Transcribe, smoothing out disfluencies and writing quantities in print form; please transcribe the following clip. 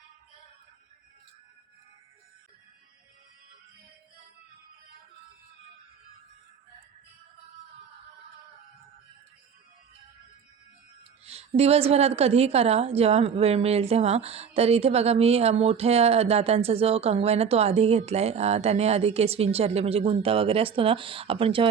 दिवसभरात कधीही करा, जेव्हा वेळ मिळेल तेव्हा. तर इथे बघा, मी मोठ्या दातांचा जो कंगवा आहे ना तो आधी घेतला आहे. त्याने आधी केस विंचरले, म्हणजे गुंता वगैरे असतो ना आपण जेव्हा.